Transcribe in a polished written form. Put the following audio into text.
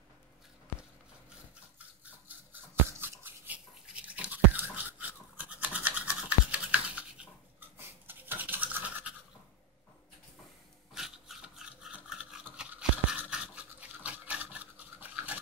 (no speech)